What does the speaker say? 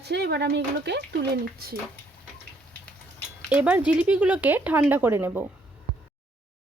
এবার আমি এগুলোকে তুলে নিচ্ছি। এবার জিলিপিগুলোকে ঠান্ডা করে নেব।